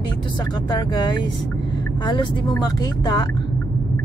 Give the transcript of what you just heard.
Dito sa Qatar, guys. Halos di mo makita.